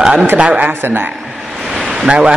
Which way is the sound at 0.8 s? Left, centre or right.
Right.